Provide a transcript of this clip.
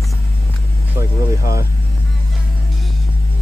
It's like really high.